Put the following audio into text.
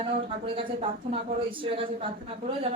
ঠাকুরের কাছে প্রার্থনা করো, ঈশ্বরের কাছে প্রার্থনা করো যেন।